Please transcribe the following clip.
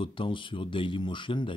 Autant sur Dailymotion.